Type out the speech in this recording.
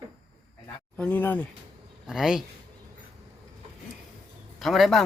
ตอนนี้นะนี่ อะไร ทำอะไรบ้าง